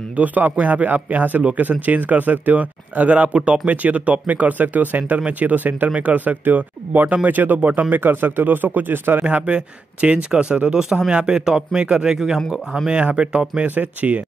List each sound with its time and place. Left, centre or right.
0.1 s speech: right
7.9 s speech: right
8.9 s speech: right
9.2 s a man's voice: right
13.7 s speech: right